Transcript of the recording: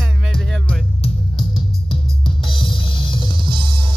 Maybe Hellboy.